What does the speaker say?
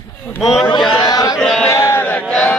Mondjátok el nekem!